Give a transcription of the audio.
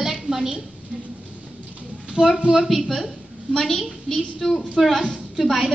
Collect money for poor people. Money leads to for us to buy the